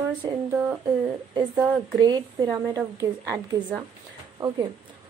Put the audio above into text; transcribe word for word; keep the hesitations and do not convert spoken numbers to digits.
In the uh, is the Great Pyramid of Giza, at Giza. Okay.